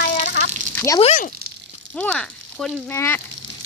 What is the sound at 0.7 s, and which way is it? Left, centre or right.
Speech, centre.